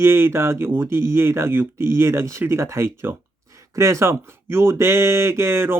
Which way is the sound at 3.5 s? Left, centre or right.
Right.